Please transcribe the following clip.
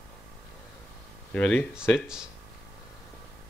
You ready? Sit.